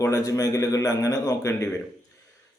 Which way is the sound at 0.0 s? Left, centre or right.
Left.